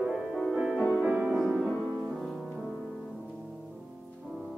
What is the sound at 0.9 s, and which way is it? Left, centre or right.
Music, right.